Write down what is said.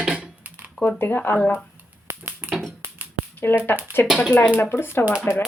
కొద్దిగా అల్లం. ఇలా చిట్పట్లాడినప్పుడు స్టవ్ ఆపేయడమే.